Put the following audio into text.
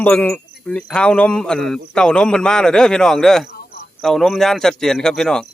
เบิ่ง หาวนมอันเต้านมเพิ่นมาแล้วเด้อพี่น้องเด้อ เต้านมย่านชัดเจนครับพี่น้อง